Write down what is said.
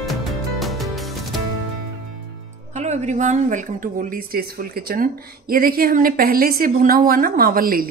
Hello everyone, welcome to Goldy's tasteful kitchen. ये देखिए, हमने पहले से भुना हुआ ना मावल ले।